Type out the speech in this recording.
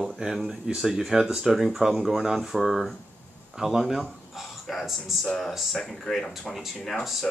And you say you've had the stuttering problem going on for how long now? Oh God, since second grade. I'm 22 now, so.